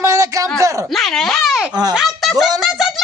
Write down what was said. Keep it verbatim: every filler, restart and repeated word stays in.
महिना काम कर. नाही नाही ए, हा. तसं- दोन- तसंच.